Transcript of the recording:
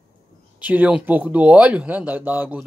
Tirei um pouco do óleo, né, da gordura.